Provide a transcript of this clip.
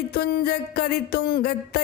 துஞ்சக் கதித்துங்கத்தை.